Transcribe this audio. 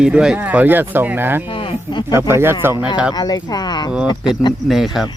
มีด้วยขออนุญาตส่องนะ ครับขออนุญาตส่องนะครับ เอาเลยค่ะ โอ้เป็นนี่ครับ